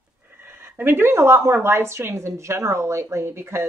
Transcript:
I've been doing a lot more live streams in general lately because